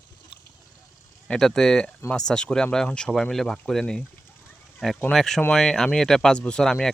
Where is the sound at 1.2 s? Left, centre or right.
Centre.